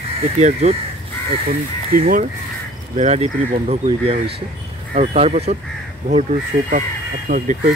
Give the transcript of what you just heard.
এতিয়া য'ত এখন টিঙৰ বেৰা দি পিনি বন্ধ কৰি দিয়া হৈছে। আৰু তাৰ পাছত ঘৰটোৰ চৌপাশ আপোনাক দেখুৱাইছোঁ।